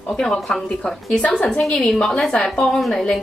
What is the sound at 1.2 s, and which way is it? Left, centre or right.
Speech, left.